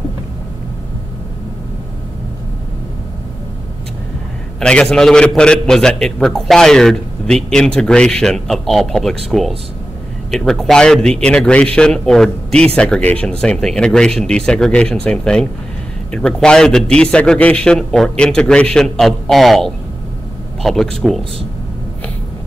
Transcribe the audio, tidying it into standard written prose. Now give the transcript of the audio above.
And I guess another way to put it was that it required the integration of all public schools. It required the integration or desegregation, the same thing. Integration, desegregation, same thing. It required the desegregation or integration of all public schools.